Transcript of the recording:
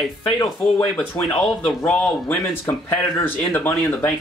A fatal four-way between all of the Raw women's competitors in the Money in the Bank